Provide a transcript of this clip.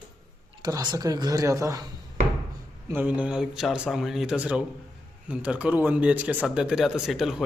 तर असं काही घर आहे आता नवीन नवीन. अजून 4-6 महिने इथंच राहू, नंतर करू 1 BHK. सध्या तरी आता सेटल.